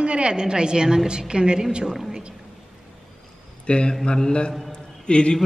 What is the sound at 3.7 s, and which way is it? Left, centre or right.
Mantra, left.